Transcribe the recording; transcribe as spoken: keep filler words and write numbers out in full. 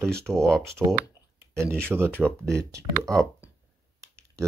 Play Store or App Store and ensure that you update your app. Just